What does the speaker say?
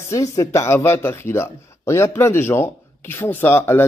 Cette Ta'avat Achila. Il y a plein de gens qui font ça à la